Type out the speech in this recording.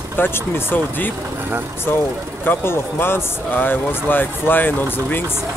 Touched me so deep. So couple of months I was like flying on the wings.